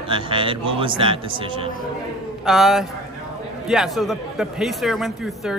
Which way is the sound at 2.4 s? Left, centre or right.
Centre.